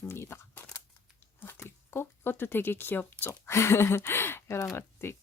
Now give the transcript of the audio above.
이것도 있고 이것도 되게 귀엽죠? 이런 것도 있고.